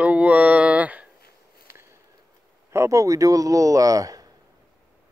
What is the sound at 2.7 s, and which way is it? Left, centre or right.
Speech, right.